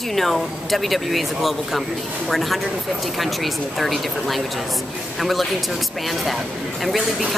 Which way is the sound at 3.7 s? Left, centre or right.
Centre.